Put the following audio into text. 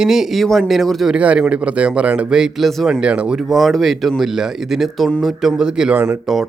ഇനി ഈ വണ്ടീനെ കുറിച്ച് ഒരു കാര്യം കൂടി പ്രത്യേകം പറയാണ്. വെയ്റ്റ്ലെസ് വണ്ടിയാണ്, ഒരുപാട് വെയിറ്റ് ഒന്നുമില്ല. ഇതിന് 99 കിലോ ആണ്.